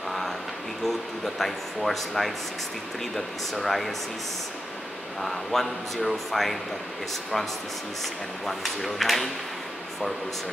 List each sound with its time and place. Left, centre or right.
0.8 s speech: centre
5.2 s speech: centre
8.0 s speech: centre